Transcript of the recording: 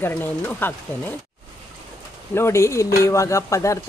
ಒಗ್ಗರಣೆಯನ್ನು ಹಾಕ್ತೇನೆ. ನೋಡಿ, ಇಲ್ಲಿ ಇವಾಗ ಪದಾರ್ಥ.